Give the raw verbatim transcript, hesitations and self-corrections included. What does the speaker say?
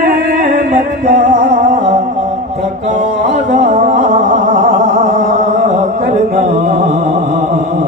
रहमत का तकाज़ा करना।